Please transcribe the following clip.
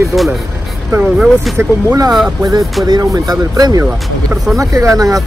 Dólares. Pero luego si se acumula puede ir aumentando el premio, ¿va? Personas que ganan hasta